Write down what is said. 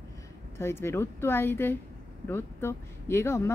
저희 집에 로또 아이들, 로또. 얘가 엄마.